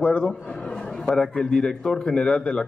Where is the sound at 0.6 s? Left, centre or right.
Centre.